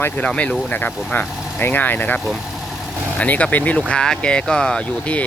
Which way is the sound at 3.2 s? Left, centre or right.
Centre.